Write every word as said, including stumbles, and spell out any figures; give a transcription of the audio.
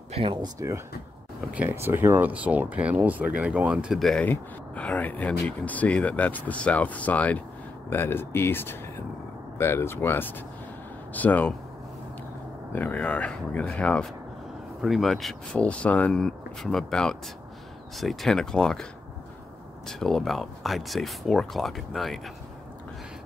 panels do. Okay, so here are the solar panels. They're gonna go on today. All right, and you can see that that's the south side, that is east, and that is west. So there we are. We're gonna have pretty much full sun from about, say, ten o'clock till about, I'd say, four o'clock at night.